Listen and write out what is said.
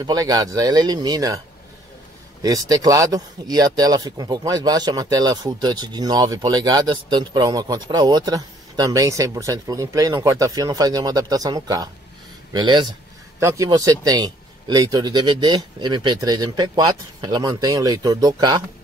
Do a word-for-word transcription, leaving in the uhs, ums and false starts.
Polegadas. Aí ela elimina esse teclado e a tela fica um pouco mais baixa, é uma tela full touch de nove polegadas, tanto para uma quanto para outra. Também cem por cento plug and play, não corta fio, não faz nenhuma adaptação no carro. Beleza? Então aqui você tem leitor de D V D, M P três, M P quatro, ela mantém o leitor do carro.